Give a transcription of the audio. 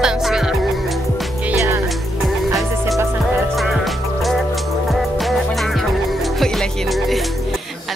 Tan ciudad, que ya a veces se pasan con la ciudad. Uy, la gente.